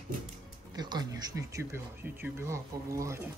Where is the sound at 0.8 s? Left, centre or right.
Centre.